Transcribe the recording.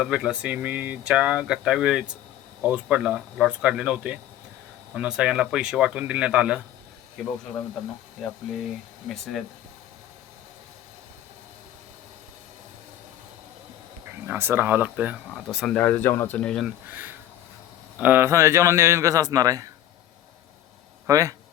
भेटला. सेमीच्या गट्टा वेळेच पाऊस पडला, लॉट्स काढले नव्हते, म्हणून सगळ्यांना पैसे वाटून देण्यात आलं. हे बघू शकता मित्रांनो, हे आपले मेसेज आहेत. असं राहावं लागतंय. आता संध्याकाळचं जेवणाचं नियोजन, संध्याकाळच्या जेवणाचं नियोजन कसं असणार आहे? होय.